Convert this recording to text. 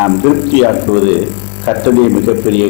நாம் திருப்தியாக்குவது கர்த்தருடைய மிகப்பெரிய.